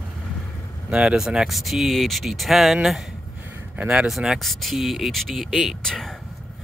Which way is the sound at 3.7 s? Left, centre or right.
Centre.